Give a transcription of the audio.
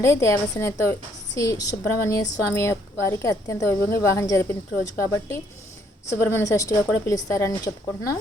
దేవసేనతో శ్రీ సుబ్రహ్మణ్య స్వామి వారికి అత్యంత వైభవంగా వివాహం జరిపిన రోజు కాబట్టి సుబ్రహ్మణ్య షష్ఠిగా కూడా పిలుస్తారని చెప్పుకుంటున్నాం.